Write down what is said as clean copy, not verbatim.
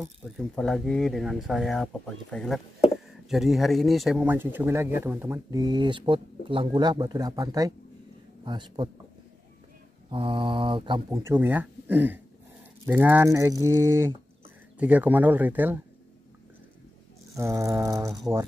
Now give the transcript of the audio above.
Berjumpa lagi dengan saya Papa Gipa Angler. Jadi hari ini saya mau mancing cumi lagi ya teman-teman, di spot Langgula Batu Daa Pantai, spot Kampung Cumi ya. Dengan Egi 3,0 retail, warna.